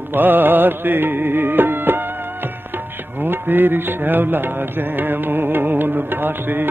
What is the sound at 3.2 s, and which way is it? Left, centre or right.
Music, right.